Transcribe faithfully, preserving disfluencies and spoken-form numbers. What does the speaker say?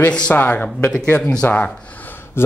Wegzagen met de kettingzaag.